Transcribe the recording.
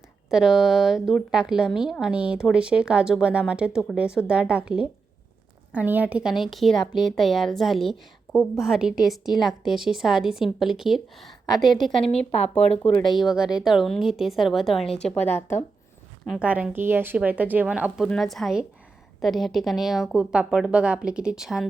तर दूध टाकलं मी आणि थोडेसे काजू बदामाचे तुकडेसुद्धा टाकले आणि या ठिकाणी खीर आपली तयार झाली. खूप भारी टेस्टी लागते अशी साधी सिंपल खीर. आता या ठिकाणी मी पापड, कुरडई वगैरे तळून घेते, सर्व तळणीचे पदार्थ, कारण की याशिवाय तर जेवण अपूर्णच आहे. तर ह्या ठिकाणी खूप पापड बघा आपले किती छान.